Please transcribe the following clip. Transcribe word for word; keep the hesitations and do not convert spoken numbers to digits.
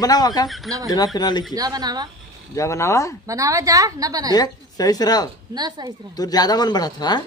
बनावा का? ना बनावा। बिना फिना लिखी। जा बनावा। जा बनावा। बनावा जा, ना बनाई। देख सही से रह। ना सही से रह। तू ज्यादा मन बढ़ा था। हाँ?